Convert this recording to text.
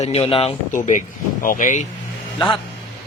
Nyo ng tubig. Okay? Lahat.